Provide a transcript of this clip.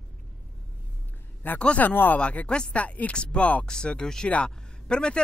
La cosa nuova è che questa Xbox che uscirà permetterà